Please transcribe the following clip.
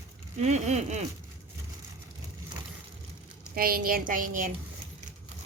ใจเย็นๆใจเย็นๆ